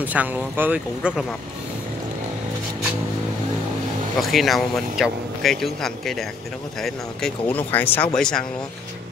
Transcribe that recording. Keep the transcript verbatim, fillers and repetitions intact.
Xăng luôn, có cái củ rất là mập. Và khi nào mà mình trồng cây trưởng thành, cây đạt thì nó có thể là cái củ nó khoảng sáu bảy xăng luôn.